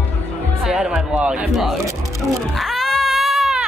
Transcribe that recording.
Say hi to my vlog. My vlog.